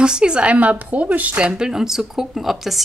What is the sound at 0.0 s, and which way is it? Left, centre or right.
Speech, centre.